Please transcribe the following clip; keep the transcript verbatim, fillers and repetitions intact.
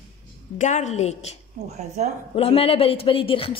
Garlic. وهذا والله ما على بالي، تبالي يدير.